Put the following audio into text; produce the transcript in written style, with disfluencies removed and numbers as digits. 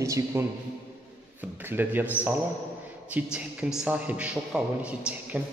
اللي تيكون في الدخلة ديال الصالون تيتحكم صاحب الشقة، هو اللي تيتحكم.